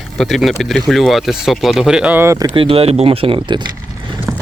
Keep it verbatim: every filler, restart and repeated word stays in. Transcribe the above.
Потрібно підрегулювати сопла догори. А, прикрий двері, бо машина летить.